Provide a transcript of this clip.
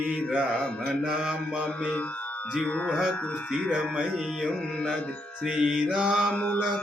శ్రీరామనామమే జిహ్వకు స్థిరమయ్యున్నది శ్రీరాముల.